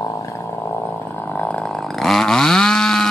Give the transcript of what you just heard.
(no speech)